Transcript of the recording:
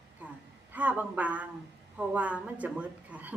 ค่ะ ทาบางๆ เพราะว่ามันจะหมดค่ะ